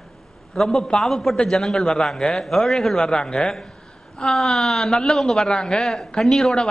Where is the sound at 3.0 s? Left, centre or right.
Centre.